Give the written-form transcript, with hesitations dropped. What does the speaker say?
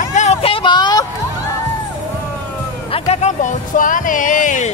OK 无？啊，刚刚无穿呢。